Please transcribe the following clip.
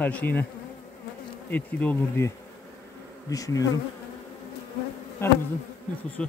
Karşı yine etkili olur diye düşünüyorum. Arımızın nüfusu.